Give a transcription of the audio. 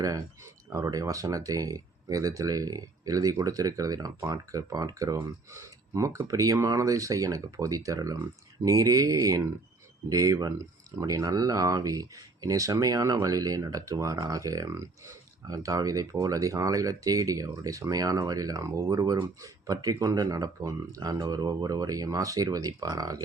அவருடைய வசனத்தை வேதத்தில் எழுதி கொடுத்திருக்கிறதை நாம் பார்க்கிறோம். உமக்கு பிரியமானதை செய்ய எனக்கு போதித்தருளும். நீரே என் தேவன். உம்முடைய நல்ல ஆவி என்னை செம்மையான வழியிலே நடத்துவாராக. தாவீதை போல் அதிகாலையில் தேடி அவருடைய செம்மையான வழியில் நாம் ஒவ்வொருவரும் பற்றி கொண்டு நடப்போம். ஆண்டவர் ஒவ்வொருவரையும் ஆசீர்வதிப்பாராக.